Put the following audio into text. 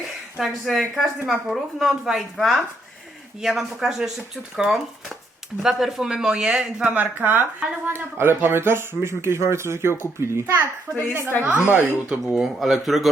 Także każdy ma porówno, 2 i 2. Ja Wam pokażę szybciutko. Dwa perfumy moje, dwa marka. Ale ładne opakowanie. Ale pamiętasz? Myśmy kiedyś mamy coś takiego kupili. Tak, podobnego, jest taki- no. W maju to było, ale którego